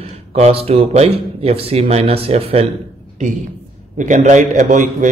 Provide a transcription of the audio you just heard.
cos 2 pi FC minus FL T. We can write above equation.